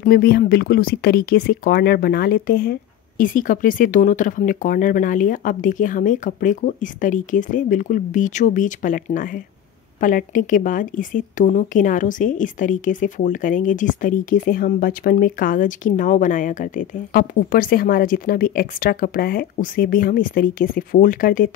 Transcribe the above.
में भी हम बिल्कुल उसी तरीके से कॉर्नर बना लेते हैं। इसी कपड़े से दोनों तरफ हमने कॉर्नर बना लिया। अब देखिए हमें कपड़े को इस तरीके से बिल्कुल बीचों बीच पलटना है। पलटने के बाद इसे दोनों किनारों से इस तरीके से फोल्ड करेंगे, जिस तरीके से हम बचपन में कागज़ की नाव बनाया करते थे। अब ऊपर से हमारा जितना भी एक्स्ट्रा कपड़ा है उसे भी हम इस तरीके से फोल्ड कर देते।